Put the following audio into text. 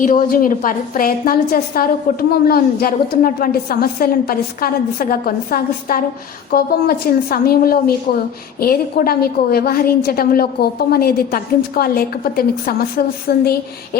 ఈరోజు మీరు ప్రయత్నాలు చేస్తారు. కుటుంబంలో జరుగుతున్నటువంటి సమస్యలను పరిష్కార దిశగా కొనసాగిస్తారు. కోపం వచ్చిన సమయంలో మీకు ఏది కూడా మీకు వ్యవహరించడంలో కోపం అనేది తగ్గించుకోవాలి, లేకపోతే మీకు సమస్య వస్తుంది.